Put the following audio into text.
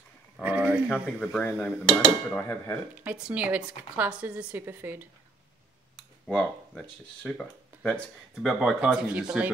I can't think of the brand name at the moment, but I have had it. It's new. It's classed as a superfood. Wow, that's just super. That's about by classing as a